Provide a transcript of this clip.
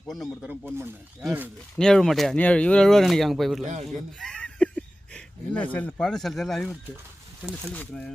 Phone number தரேன், phone பண்ணு. ஏன் அழுகுது? நீ அழுவ மாட்டியா? நீ அழு, இவர் அழுவார் நினைக்கிறாங்க போய் வீட்டில். இல்லை, செல்லு பழம் செல்லு செல்லு அறிவுறுத்து செல்லு செல்லு கொடுத்துருவேன்.